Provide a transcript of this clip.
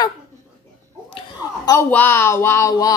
Oh, wow.